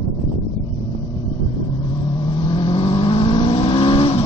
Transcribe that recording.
(no speech)